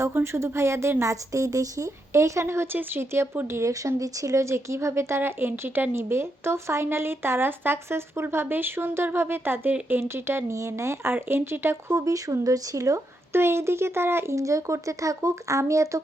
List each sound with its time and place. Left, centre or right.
0.0 s speech: right
3.5 s speech: right
10.5 s speech: right
11.1 s speech: right
11.9 s speech: right
13.3 s speech: right
14.3 s speech: right